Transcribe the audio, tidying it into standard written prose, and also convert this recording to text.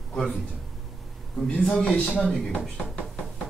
구할 수 있잖아. 그럼 민석이의 시간 얘기해 봅시다.